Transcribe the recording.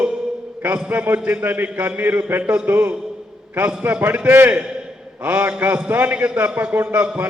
కష్టం వచ్చిందని కన్నీరు పెట్టొద్దు. కష్టపడితే ఆ కష్టానికి తప్పకుండా.